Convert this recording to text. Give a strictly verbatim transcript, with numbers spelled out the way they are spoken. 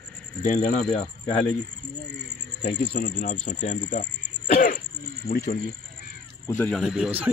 Then लेना पिया। क्या हाल है जी? Thank you so जनाब, तुसें टाइम दित्ता। मुड़ी चुन जी, कुद्धर जाने पे?